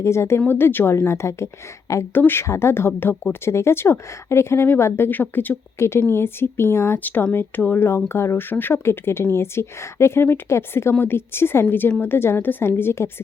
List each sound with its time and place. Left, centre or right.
0.0 s speech: left